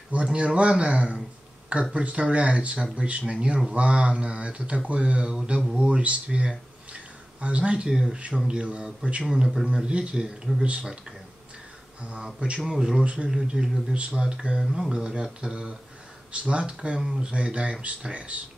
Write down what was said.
Вот нирвана, как представляется обычно, нирвана, это такое удовольствие. А знаете, в чем дело? Почему, например, дети любят сладкое? А почему взрослые люди любят сладкое? Ну, говорят, сладким заедаем стресс.